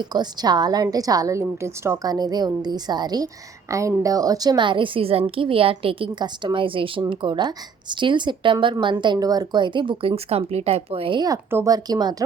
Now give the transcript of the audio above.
Because చాలా అంటే చాలా లిమిటెడ్ స్టాక్ అనేది ఉంది ఈ సారీ. అండ్ వచ్చే మ్యారేజ్ సీజన్కి we are taking customization కూడా. Still September month end వరకు అయితే బుకింగ్స్ కంప్లీట్ అయిపోయాయి. అక్టోబర్కి మాత్రం.